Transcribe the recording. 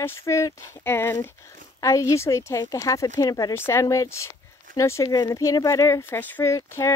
Fresh fruit, and I usually take a half a peanut butter sandwich, no sugar in the peanut butter, fresh fruit, carrot.